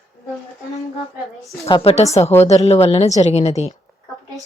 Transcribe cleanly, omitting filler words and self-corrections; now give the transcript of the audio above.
దొంగతనంగా ప్రవేశించిన కపట సహోదరుల వలన జరిగినది. కపట.